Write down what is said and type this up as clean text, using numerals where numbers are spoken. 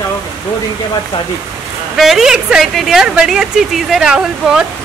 2 दिन के बाद शादी। वेरी एक्साइटेड यार, बड़ी अच्छी चीज़ है राहुल, बहुत।